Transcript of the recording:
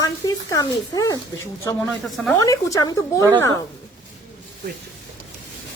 One piece kameez, হ্যাঁ। বেশি উঁচা মনে হইতেছে না? অনেক উঁচা, আমি তো বললাম। Wait.